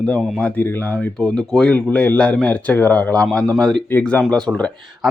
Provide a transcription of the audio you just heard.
வந்து அவங்க மாற்றிருக்கலாம். இப்போ வந்து கோயிலுக்குள்ளே எல்லாருமே அர்ச்சகராகலாம். அந்த மாதிரி எக்ஸாம்பிளாக சொல்கிறேன்.